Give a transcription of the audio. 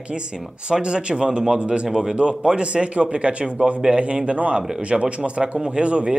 Aqui em cima. Só desativando o modo desenvolvedor, pode ser que o aplicativo GovBR ainda não abra. Eu já vou te mostrar como resolver.